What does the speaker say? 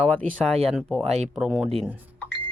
Bawat isa yan po ay promo din.